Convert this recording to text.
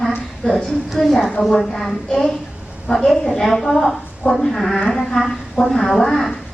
เกิดขึ้นจากกระบวนการเอ๊ะพอเอ๊ะเสร็จแล้วก็ค้นหานะคะ ค้นหาว่า